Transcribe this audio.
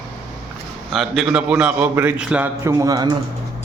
At di ko na po na-coverage lahat yung mga ano.